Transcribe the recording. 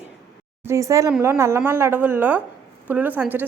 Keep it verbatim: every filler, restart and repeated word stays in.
శ్రీశైలంలో నల్లమల అడవుల్లో పులులు సంచరిస్తున్నాయి.